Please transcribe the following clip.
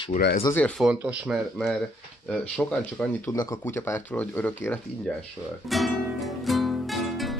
Ez azért fontos, mert sokan csak annyit tudnak a Kutyapártról, hogy örök élet ingyen sör.